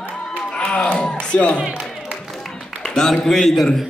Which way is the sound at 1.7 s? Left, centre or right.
Right.